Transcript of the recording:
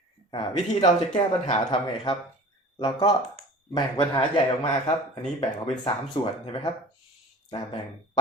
วิธีเราจะแก้ปัญหาทำไงครับ เราก็แบ่งปัญหาใหญ่ออกมาครับ อันนี้แบ่งออกเป็น 3 ส่วนใช่ไหมครับ แบ่ง